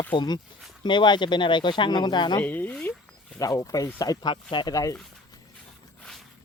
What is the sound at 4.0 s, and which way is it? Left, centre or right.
Speech, left.